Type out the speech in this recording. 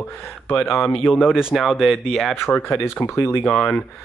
But you'll notice now that the app shortcut is completely gone.